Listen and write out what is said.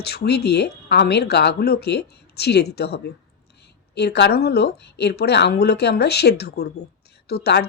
ছুরি দিয়ে আমের গাগুলোকে ছিঁড়ে দিতে হবে। এর কারণ হলো এরপরে আমগুলোকে আমরা সেদ্ধ করব, তো তার।